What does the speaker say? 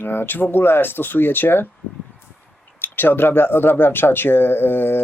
Czy w ogóle stosujecie? Czy odrabiacie?